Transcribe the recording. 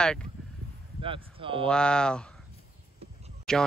That's tough. Wow. John.